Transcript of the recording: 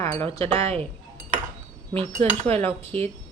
เราจะได้ มีเพื่อนช่วยเราคิด